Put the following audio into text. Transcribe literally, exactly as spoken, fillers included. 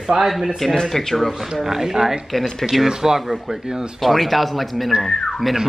Five minutes. Get in this picture real quick. All right, all right. Get in this picture. Get in this vlog real quick. Get in this vlog. twenty thousand likes minimum. Minimum.